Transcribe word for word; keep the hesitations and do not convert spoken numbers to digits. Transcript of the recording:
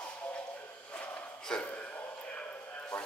Sit.